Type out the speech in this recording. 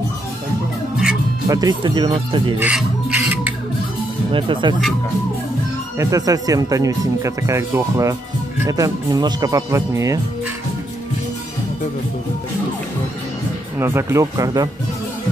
По 399. Но это совсем тонюсенькая такая, дохлая. Это немножко поплотнее. Вот это тоже такие поплотнее. На заклепках, да?